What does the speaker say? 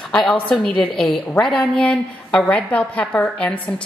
I also needed a red onion, a red bell pepper, and some